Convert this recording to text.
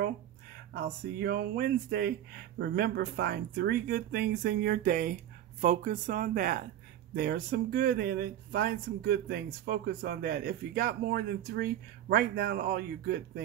I'll see you on Wednesday. Remember, find 3 good things in your day. Focus on that. There's some good in it. Find some good things. Focus on that. If you got more than 3, write down all your good things.